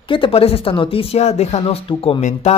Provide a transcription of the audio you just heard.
¿Qué te parece esta noticia? Déjanos tu comentario.